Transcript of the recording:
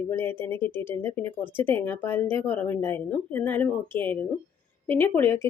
അടിപൊളിയായി തന്നെ കിട്ടിയിട്ടുണ്ട്. പിന്നെ കുറച്ച് തേങ്ങാപ്പാലിന്റെ കുറവുണ്ടായിരുന്നു, എന്നാലും ഓക്കെ ആയിരുന്നു. പിന്നെ പുളിയൊക്കെ.